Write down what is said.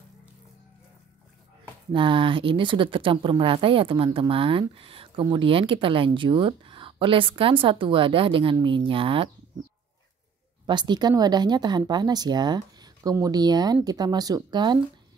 Nah, ini sudah tercampur merata ya teman-teman. Kemudian kita lanjut, oleskan satu wadah dengan minyak. Pastikan wadahnya tahan panas ya. Kemudian kita masukkan